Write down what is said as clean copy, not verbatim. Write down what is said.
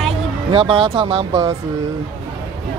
你要帮他唱 Numbers。